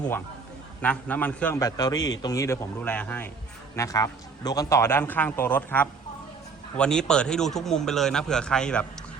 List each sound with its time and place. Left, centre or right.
0.8 s a man's voice: centre